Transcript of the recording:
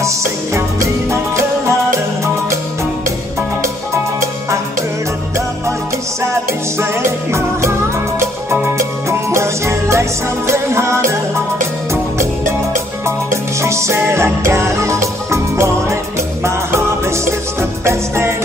Sing pina colada. I heard a dog voice beside me say, would you like something harder? She said, I got it, you want it. My harvest is the best.